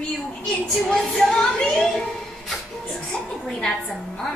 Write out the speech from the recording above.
You into a zombie? Yes. Technically, that's a mummy.